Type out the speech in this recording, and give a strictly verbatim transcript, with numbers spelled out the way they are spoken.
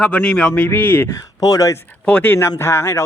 ครับวันนี้เรามีพี่ผู้โดยผู้ที่นำทางให้เรา